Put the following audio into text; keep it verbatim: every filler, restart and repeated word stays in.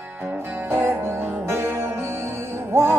Anywhere we want.